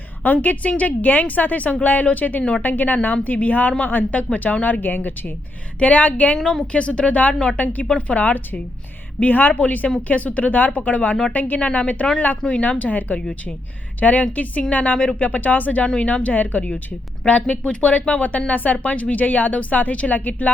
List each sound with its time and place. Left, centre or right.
0.2 s speech: left
6.3 s a woman's voice: centre
6.7 s speech: left
11.6 s speech: left
12.5 s speech: left